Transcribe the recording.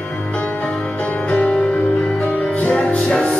Can't you